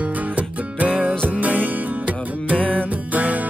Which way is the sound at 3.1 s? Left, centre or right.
Right.